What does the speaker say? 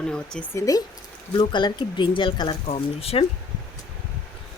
వచ్చేసింది. బ్లూ కలర్కి brinjal colour combination.